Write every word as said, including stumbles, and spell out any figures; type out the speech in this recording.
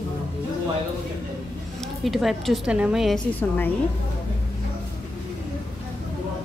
ఇటువైపు చూస్తేనేమో ఏసీస్ ఉన్నాయి.